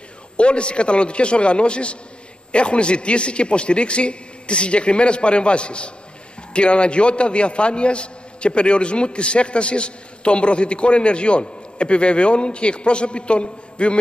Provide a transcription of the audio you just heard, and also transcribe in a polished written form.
Όλες οι καταναλωτικές οργανώσεις έχουν ζητήσει και υποστηρίξει τις συγκεκριμένες παρεμβάσεις. Την αναγκαιότητα διαφάνειας και περιορισμού της έκτασης των προωθητικών ενεργειών επιβεβαιώνουν και οι εκπρόσωποι των